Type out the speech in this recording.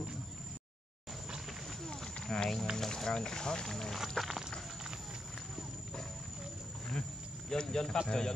ហើយខ្ញុំនៅក្រោយអ្នកថតនៅ យន្តប៉ាប់ចូល។